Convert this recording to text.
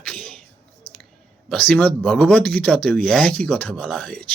বা শ্রীমদ্ ভগবদ গীতাতেও একই কথা বলা হয়েছে।